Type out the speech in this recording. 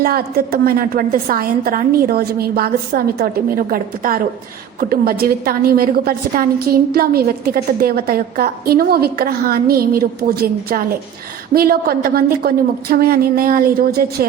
అత్యుత్తమమైనటువంటి సాయంత్రాన్ని ఈరోజు మీ భాగస్వామితోటి మీరు గడుపుతారు. కుటుంబ జీవితాన్ని మెరుగుపరచడానికి ఇంట్లో మీ వ్యక్తిగత దేవత యొక్క ఇనుము విగ్రహాన్ని మీరు పూజించాలి. మీలో కొంతమంది కొన్ని ముఖ్యమైన నిర్ణయాలు ఈరోజే.